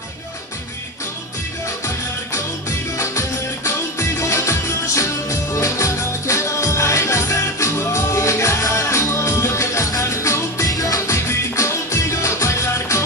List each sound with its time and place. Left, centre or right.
3.0 s music: left